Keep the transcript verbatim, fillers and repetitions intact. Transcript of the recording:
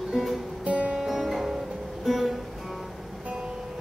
(no speech)